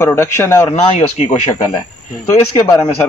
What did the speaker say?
Production है और ना ही उसकी कोई शक्ल है। तो इसके बारे में सर।